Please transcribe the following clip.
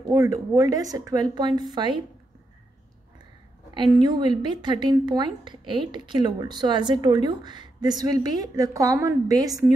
Old is 12.5 and new will be 13.8 kilovolt. So as I told you, this will be the common base.